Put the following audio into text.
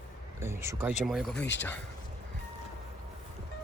Ej, szukajcie mojego wyjścia.